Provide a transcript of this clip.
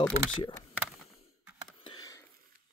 Albums here.